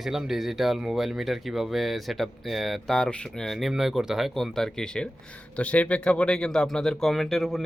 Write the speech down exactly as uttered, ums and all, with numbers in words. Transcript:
ছিলাম digital mobile metre কিভাবে সেটা তার নির্ণয় করতে হয়, কোন তার কিসের। তো সেই প্রেক্ষাপটে কিন্তু আপনাদের কমেন্টের উপর।